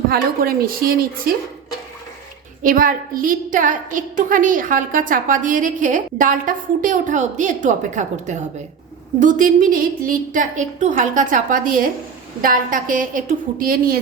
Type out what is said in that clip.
ভালো করে মিশিয়ে নিচ্ছি। এবার লিডটা একটুখানি হালকা চাপা দিয়ে রেখে ডালটা ফুটে ওঠা অবধি একটু অপেক্ষা করতে হবে। 2-3 মিনিট লিডটা একটু হালকা চাপা দিয়ে ডালটাকে একটু ফুটিয়ে নিয়ে।